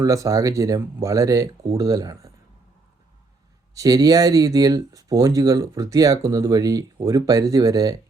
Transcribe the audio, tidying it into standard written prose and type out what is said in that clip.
സാഹചര്യം വളരെ കൂടുതലാണ്. ശരിയായ രീതിയിൽ സ്പോഞ്ചുകൾ വൃത്തിയാക്കുന്നത് വഴി ഒരു പരിധിവരെ.